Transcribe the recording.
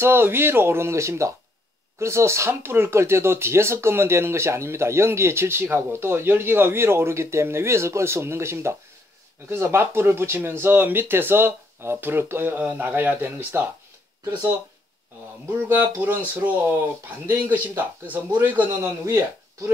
위로 오르는 것입니다. 그래서 산불을 끌 때도 뒤에서 끄면 되는 것이 아닙니다. 연기에 질식하고 또 열기가 위로 오르기 때문에 위에서 끌 수 없는 것입니다. 그래서 맞불을 붙이면서 밑에서 불을 꺼 나가야 되는 것이다. 그래서 물과 불은 서로 반대인 것입니다. 그래서 물의 근원은 위에, 불의